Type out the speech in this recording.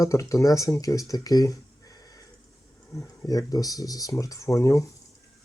Тонесенький, ось такий, як до смартфонів.